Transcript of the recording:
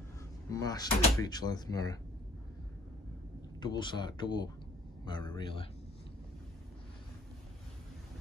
Massive feature length mirror. Double side, double mirror really.